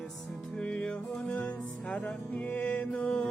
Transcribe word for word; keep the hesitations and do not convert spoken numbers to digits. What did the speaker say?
들려오는 사랑의 노래.